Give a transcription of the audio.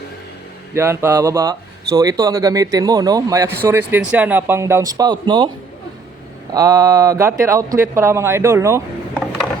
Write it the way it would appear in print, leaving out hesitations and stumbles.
Yan, pababa. So ito ang gagamitin mo, no? May accessories din siya na pang downspout, no? Gutter outlet para mga idol, no?